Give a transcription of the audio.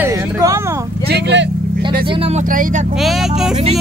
¿Cómo? Chicle. Que le dé una mostradita. Es que es